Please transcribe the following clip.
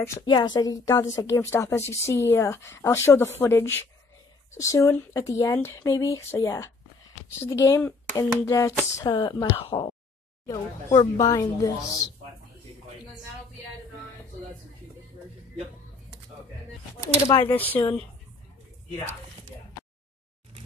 Actually, yeah, I said he got this at GameStop. As you see, I'll show the footage soon at the end, maybe. So yeah, this is the game, and that's my haul. Yo, we're buying this. And then that'll be added on. So that's the cheapest version. Yep. Okay. I'm gonna buy this soon. Yeah.